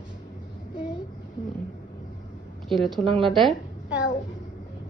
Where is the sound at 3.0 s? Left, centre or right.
Right.